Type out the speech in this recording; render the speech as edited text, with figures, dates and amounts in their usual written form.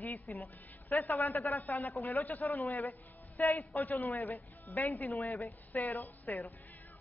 Bellísimo. Restaurante Tarazana con el 809-689-2900.